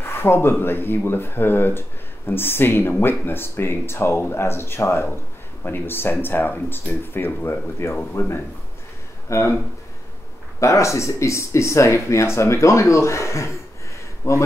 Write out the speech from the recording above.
Probably he will have heard and seen and witnessed being told as a child when he was sent out into do field work with the old women. Barras is saying it from the outside. McGonigle, well,